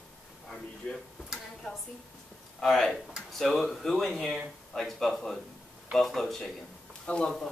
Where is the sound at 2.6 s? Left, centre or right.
Centre.